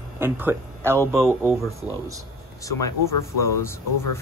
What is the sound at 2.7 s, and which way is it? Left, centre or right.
Speech, left.